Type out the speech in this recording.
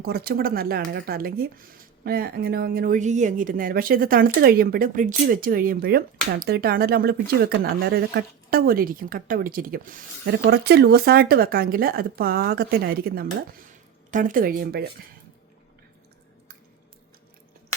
കുറച്ചും കൂടെ നല്ലതാണ് കേട്ടോ. അല്ലെങ്കിൽ അങ്ങനെ അങ്ങനെ ഒഴുകി അങ്ങ് ഇരുന്നേനെ. പക്ഷേ ഇത് തണുത്ത് കഴിയുമ്പോഴും ഫ്രിഡ്ജിൽ വെച്ച് കഴിയുമ്പോഴും, തണുത്തിട്ടാണല്ലോ നമ്മൾ ഫ്രിഡ്ജിൽ വെക്കുന്നത്, അന്നേരം ഇത് കട്ട പോലെ ഇരിക്കും, കട്ട പിടിച്ചിരിക്കും. അന്നേരം കുറച്ച് ലൂസായിട്ട് വെക്കാമെങ്കിൽ അത് പാകത്തിനായിരിക്കും നമ്മൾ തണുത്ത് കഴിയുമ്പോൾ.